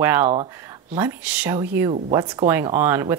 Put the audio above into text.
Well, let me show you what's going on with